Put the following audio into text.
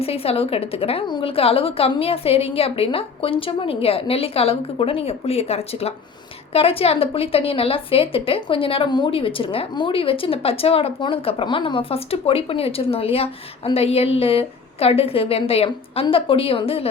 Size அளவுக்கு எடுத்துக்கிறேன். உங்களுக்கு அளவு கம்மியாக செய்கிறீங்க அப்படின்னா கொஞ்சமாக நீங்கள் நெல்லிக்காய் அளவுக்கு கூட நீங்கள் புளியை கரைச்சிக்கலாம். கரைச்சி அந்த புளி தண்ணியை நல்லா சேர்த்துட்டு கொஞ்சம் நேரம் மூடி வச்சுருங்க. மூடி வச்சு இந்த பச்சை வாடை போனதுக்கப்புறமா நம்ம ஃபஸ்ட்டு பொடி பண்ணி வச்சுருந்தோம் இல்லையா, அந்த எள், கடுகு, வெந்தயம், அந்த பொடியை வந்து இதில்